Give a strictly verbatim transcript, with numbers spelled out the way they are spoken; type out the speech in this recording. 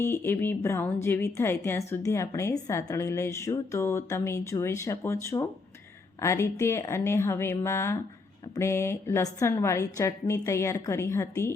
એવી બ્રાઉન જેવી થાય ત્યાં સુધી આપણે સાતળી લઈશું. તો તમે જોઈ શકો છો આ રીતે. અને હવે એમાં આપણે લસણવાળી ચટણી તૈયાર કરી હતી.